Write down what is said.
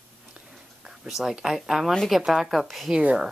Cooper's like, I want to get back up here.